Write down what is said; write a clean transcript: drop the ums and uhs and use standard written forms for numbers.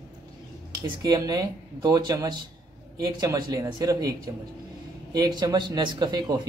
इसकी हमने 2 चम्मच, 1 चम्मच लेना, सिर्फ 1 चम्मच, 1 चम्मच नेस्कैफे कॉफ़ी।